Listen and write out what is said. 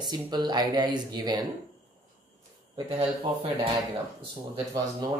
Simple idea is given with the help of a diagram. So that was known.